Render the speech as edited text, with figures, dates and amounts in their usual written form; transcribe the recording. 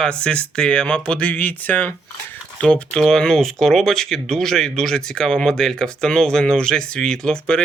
Система, подивіться. Тобто, ну, з коробочки дуже і дуже цікава моделька. Встановлено вже світло.